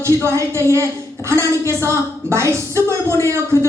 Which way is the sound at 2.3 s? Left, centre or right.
Right.